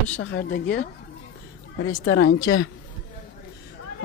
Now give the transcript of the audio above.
Shahardagi restorancha.